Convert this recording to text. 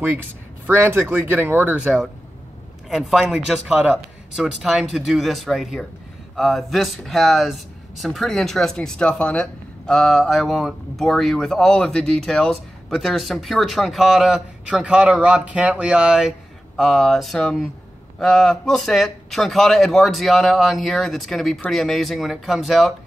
Weeks frantically getting orders out and finally just caught up. So it's time to do this right here. This has some pretty interesting stuff on it. I won't bore you with all of the details, but there's some pure truncata, truncata robcantleyi, some, we'll say it, truncata edwardsiana on here that's going to be pretty amazing when it comes out.